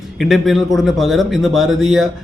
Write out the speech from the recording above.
Indian penal കോഡിന് പകരം ഇന്ന് ഭാരതീയ